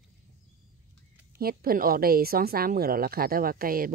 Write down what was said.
เห็ดเพิ่นออกได้สองสามมื้อแล้วล่ะค่ะ แต่ว่าไก่